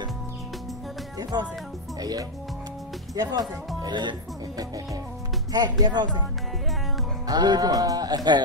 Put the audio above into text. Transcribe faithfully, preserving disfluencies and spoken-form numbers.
Yɛfrɛ wo sɛ? Ɛyɛ. Yɛfrɛ wo sɛ? Ɛyɛ. Hɛ, yɛfrɛ wo sɛ? Ah.